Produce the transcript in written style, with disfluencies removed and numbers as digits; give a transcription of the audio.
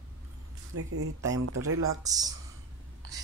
Okay, time to relax.